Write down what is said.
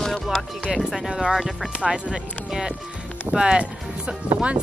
Soil block you get, because I know there are different sizes that you can get, but the ones